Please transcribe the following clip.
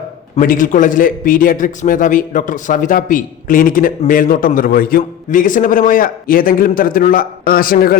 Medical കോളേജിലെ paediatrics മേധാവി doctor Savitha P ക്ലിനിക്കിന് മേൽനോട്ടം നിർവഹിക്കും. വികസനപരമായ ഏതെങ്കിലും തരത്തിലുള്ള ആശങ്കകൾ.